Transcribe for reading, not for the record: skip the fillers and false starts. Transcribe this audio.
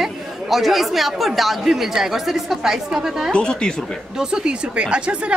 और जो इसमें आपको डार्क भी मिल जाएगा। और सर इसका प्राइस क्या बताया? 230 रुपये। 230 रुपये। अच्छा सर।